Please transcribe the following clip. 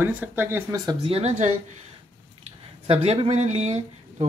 नहीं सकता कि इसमें सब्जियां ना जाएं। सब्जियां भी मैंने ली हैं। तो।